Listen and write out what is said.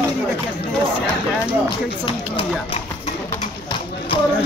الا كان حدايا السي عبد العالي وكيتصنت ليا.